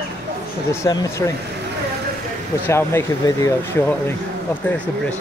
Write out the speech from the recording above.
For the cemetery, which I'll make a video shortly. Oh, there's the British.